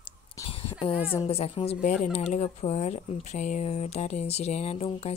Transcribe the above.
जोंबो जाखांजोब्बाय आरोना लोगोफोर। ओमफ्रायो दा ओरैनो जिरायना दंगासिनो।